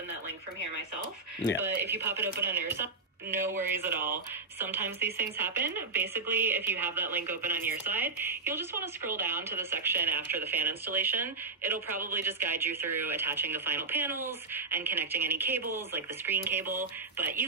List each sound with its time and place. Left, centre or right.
1.6 s speech: centre